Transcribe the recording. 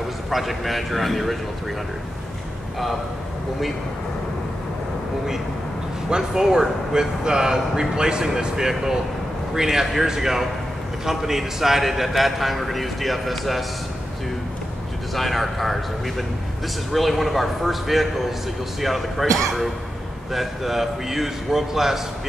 I was the project manager on the original 300. When we went forward with replacing this vehicle 3.5 years ago, the company decided at that time we were going to use DFSS to design our cars. And this is really one of our first vehicles that you'll see out of the Chrysler Group that we use world-class